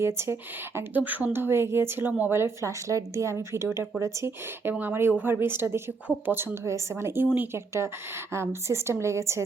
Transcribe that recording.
গিয়েছে। একদম সন্ধ্যা হয়ে গিয়েছিল, মোবাইলের ফ্ল্যাশ লাইট দিয়ে আমি ভিডিওটা করেছি এবং আমার এই ওভারব্রিজটা দেখে খুব পছন্দ হয়েছে, মানে ইউনিক একটা সিস্টেম লেগেছে।